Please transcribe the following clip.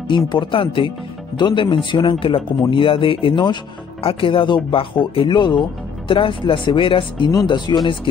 Importante, donde mencionan que la comunidad de Enosh ha quedado bajo el lodo tras las severas inundaciones que